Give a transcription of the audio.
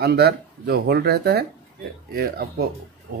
अंदर जो होल रहता है ये आपको।